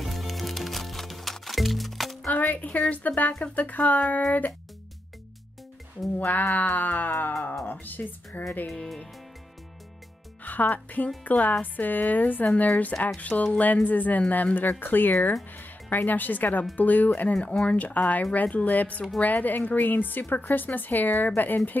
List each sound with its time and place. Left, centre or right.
0.0 s music: centre
2.2 s speech: left
6.1 s speech: left
8.6 s music: centre
10.4 s speech: left
17.2 s speech: left